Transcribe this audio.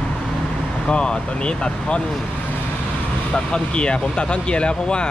ก็ตอนนี้ตัดท่อนเกียร์ผมตัดท่อนเกียร์แล้วเพราะว่า